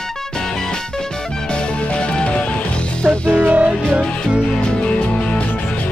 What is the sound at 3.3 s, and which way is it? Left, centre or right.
Music, right.